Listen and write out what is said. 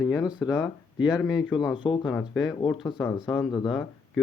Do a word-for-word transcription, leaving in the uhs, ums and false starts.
Yanı sıra diğer mevki olan sol kanat ve orta sahanın sağında da.